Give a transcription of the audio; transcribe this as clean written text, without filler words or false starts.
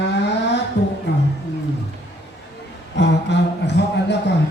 ธุเนาะ เอา เขาอันแล้วก็